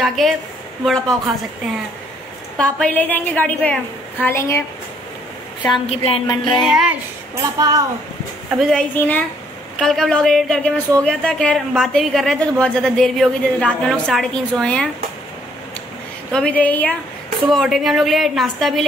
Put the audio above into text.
जाके वड़ा पाव खा सकते हैं। पापा ही ले जाएंगे गाड़ी पे, खा लेंगे। शाम की प्लान बन रहे हैं वड़ा पाव। अभी तो यही सीन है। कल का व्लॉग एडिट करके मैं सो गया था। खैर बातें भी कर रहे थे तो बहुत ज़्यादा देर भी हो गई थी। रात में हम लोग 3:30 सोए हैं। तो अभी तो यही है, सुबह उठे भी हम लोग लेट, नाश्ता भी।